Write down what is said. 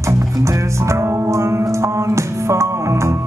There's no one on your phone.